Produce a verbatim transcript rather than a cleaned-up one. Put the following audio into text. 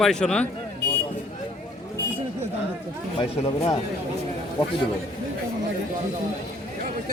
বাইশশো না? বাইশশো নেবে না, কত দেবো?